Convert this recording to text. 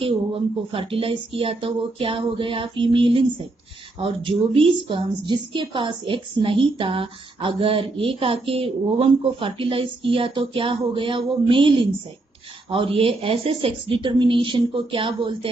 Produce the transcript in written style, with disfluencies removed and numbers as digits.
Ovum को fertilise किया तो वो क्या हो गया? Female insect. और जो भी स्पर्म्स जिसके पास एक्स नहीं था, अगर एक आके ओवम को फर्टिलाइज किया तो क्या हो गया? वो मेल इंसेक्ट। और ये ऐसे सेक्स डिटर्मिनेशन को क्या बोलते